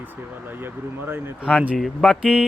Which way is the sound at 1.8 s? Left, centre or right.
Centre.